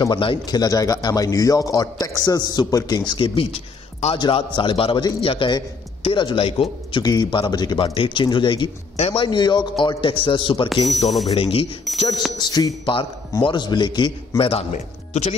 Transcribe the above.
Number 9 खेला जाएगा MI New York और टेक्सास सुपर किंग्स के बीच आज रात 12:30 बजे, या कहें 13 जुलाई को, चूंकि 12 बजे के बाद डेट चेंज हो जाएगी। MI New York और टेक्सास सुपर किंग्स दोनों भिड़ेंगी church street park मॉरिसविले के मैदान में। तो चलिए।